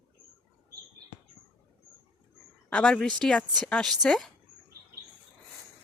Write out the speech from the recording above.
আবার বৃষ্টি আসছে।